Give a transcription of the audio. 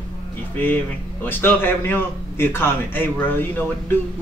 You feel me? When stuff happen to him, he'll call me, hey bro, you know what to do?